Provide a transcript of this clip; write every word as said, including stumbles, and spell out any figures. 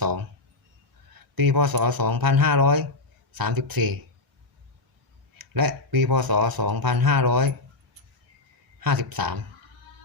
สอง ปีพศสองพันห้าร้อยสามสิบสี่ และปีพศสองพันห้าร้อยห้าสิบสาม